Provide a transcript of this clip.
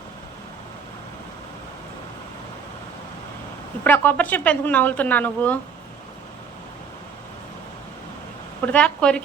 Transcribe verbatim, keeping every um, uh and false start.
ఇప్పుడు ఆ కొబ్బరి చెప్పు ఎందుకు నవ్వులుతున్నా నువ్వు? ఇప్పుడు దాకా కొరికి.